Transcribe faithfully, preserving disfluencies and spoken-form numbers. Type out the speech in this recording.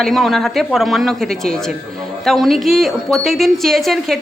কালীমা ওনার হাতে পরমান্ন খেতে চেয়েছেন। তা উনি কি প্রত্যেক দিন চেয়েছেন খেতে?